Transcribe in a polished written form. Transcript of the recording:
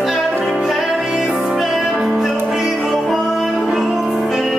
Every penny spent, he'll be the one who